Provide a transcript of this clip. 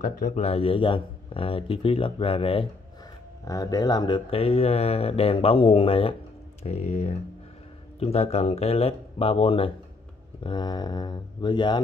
Cách rất là dễ dàng, chi phí rất là rẻ. Để làm được cái đèn báo nguồn này á, thì chúng ta cần cái led 3V này, với giá.